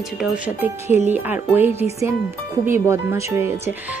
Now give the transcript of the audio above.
কিছুটা ওর সাথে খেলি। আর ওই রিসেন্ট খুবই বদমাশ হয়ে গেছে।